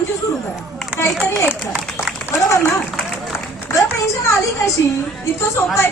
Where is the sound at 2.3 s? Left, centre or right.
Left.